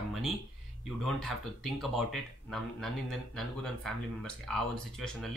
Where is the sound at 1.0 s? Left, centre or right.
Centre.